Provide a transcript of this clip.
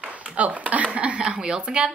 Oh, wheels again.